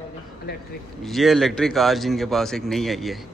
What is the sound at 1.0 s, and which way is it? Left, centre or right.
A man's voice, centre.